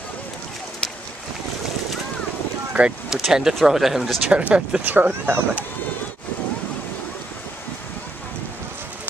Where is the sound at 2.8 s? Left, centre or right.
Centre.